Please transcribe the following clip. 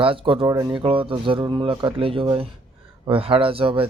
રાજકોટ રોડે નીકળો તો જરૂર મુલાકાત લેજો ભાઈ. હવે 6:30 ભાઈ.